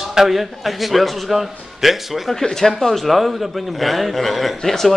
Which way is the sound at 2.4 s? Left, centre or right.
Centre.